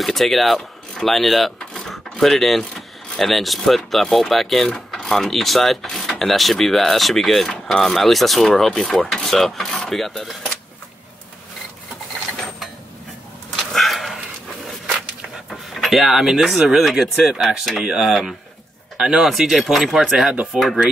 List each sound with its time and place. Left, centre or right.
0.0 s speech: centre
8.5 s filing: centre
13.7 s a sound: centre
15.5 s speech: centre
19.2 s speech: centre